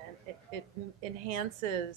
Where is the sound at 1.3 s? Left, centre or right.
Right.